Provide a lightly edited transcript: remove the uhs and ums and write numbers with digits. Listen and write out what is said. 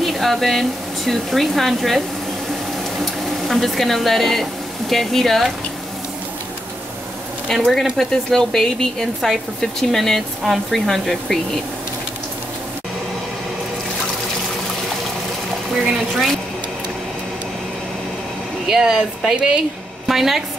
Oven to 300. I'm just gonna let it get heat up. And we're gonna put this little baby inside for 15 minutes on 300 preheat. We're gonna drain. Yes, baby. My next